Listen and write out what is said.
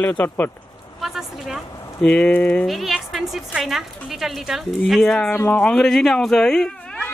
चटपट। 50 रुपियाँ। ए। Very expensive छैन, लिटल लिटल। या म अङ्ग्रेजी नै आउँछ है।